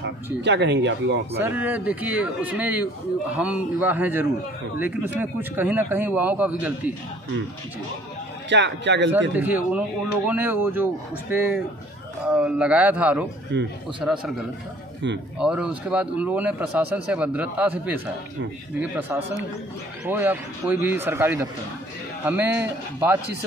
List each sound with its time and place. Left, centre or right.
0.0 s speech: right
1.4 s speech: centre
8.5 s speech: right
9.3 s a man's voice: centre
13.5 s speech: right
14.0 s a man's voice: centre
15.3 s a man's voice: centre